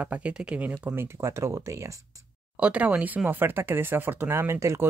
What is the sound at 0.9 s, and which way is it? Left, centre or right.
Speech, right.